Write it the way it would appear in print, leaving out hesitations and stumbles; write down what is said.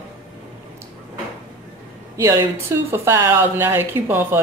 Yeah, they were 2 for $5, and I had a coupon for